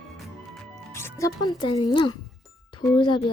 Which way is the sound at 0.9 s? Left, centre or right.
Centre.